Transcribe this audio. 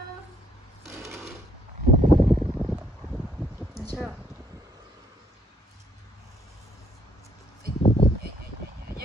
Được chưa?